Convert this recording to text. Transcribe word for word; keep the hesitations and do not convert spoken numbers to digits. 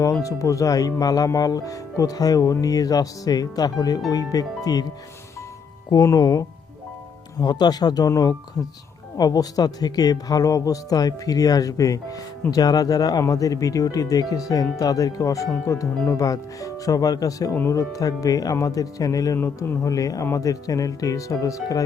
Launch বোঝাই মালামাল কোথায়ও নিয়ে যাচ্ছে, তাহলে ওই ব্যক্তির কোনো হতাশাজনক অবস্থা থেকে ভালো অবস্থায় ফিরে আসবে। যারা যারা আমাদের ভিডিওটি দেখেছেন তাদেরকে অসংখ্য ধন্যবাদ। সবার কাছে অনুরোধ থাকবে, আমাদের চ্যানেলে নতুন হলে আমাদের চ্যানেলটি সাবস্ক্রাইব।